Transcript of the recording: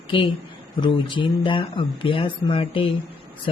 કે રોજિંદા અભ્યાસ માટે.